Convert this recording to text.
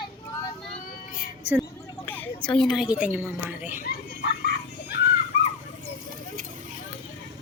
So ayan, nakikita niyo, mga mare.